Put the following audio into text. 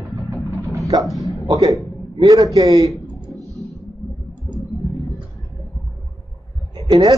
Ok, mira que en